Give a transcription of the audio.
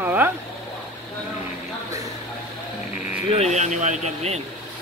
Like that. It's really the only way to get it in.